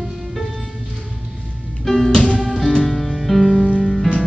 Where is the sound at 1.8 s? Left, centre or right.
Centre.